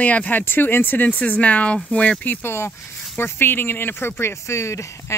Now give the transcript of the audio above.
I've had 2 incidences now where people were feeding an inappropriate food.